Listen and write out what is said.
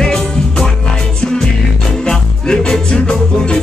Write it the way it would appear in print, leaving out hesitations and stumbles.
One life to live, and I live it to the fullest.